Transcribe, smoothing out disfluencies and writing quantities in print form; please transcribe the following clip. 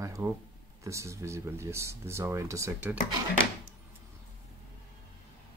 I hope this is visible. Yes, this is how I intersected.